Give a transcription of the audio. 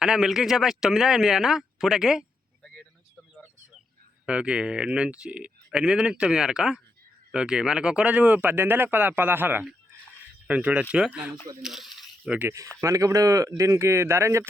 అన్న, మిల్కింగ్ చెప్పేసి 9 8 అన్న పూటకి? ఓకే, 7 నుంచి 8 నుంచి 9 వరకా? ఓకే, మనకు ఒక్కరోజు 18 లేక 16? కొంచెం చూడొచ్చు. ఓకే, మనకి ఇప్పుడు దీనికి ధర ఏం చెప్తారు?